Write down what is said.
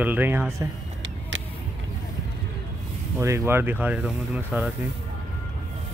चल रहे हैं यहाँ से और एक बार दिखा देता हूँ मैं तुम्हें सारा सीन।